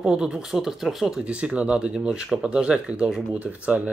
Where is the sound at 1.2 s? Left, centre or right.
Right.